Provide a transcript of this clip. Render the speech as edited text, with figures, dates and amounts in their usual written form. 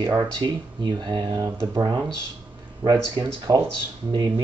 RT, you have the Browns, Redskins, Colts, Mini.